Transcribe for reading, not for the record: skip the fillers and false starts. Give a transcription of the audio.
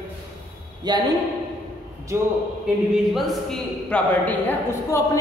यानी जो इंडिविजुअल्स की प्रॉपर्टी है उसको अपने।